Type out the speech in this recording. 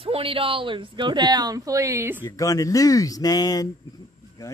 $20. Go down, please. You're gonna lose, man.